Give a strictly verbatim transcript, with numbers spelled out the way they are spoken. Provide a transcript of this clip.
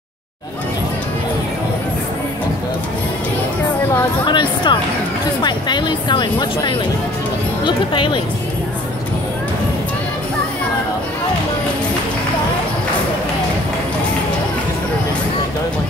Hold on, stop. Just wait. Bailey's going. Watch Bailey. Look at Bailey.